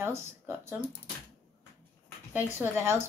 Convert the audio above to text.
Health, got some. Thanks for the health.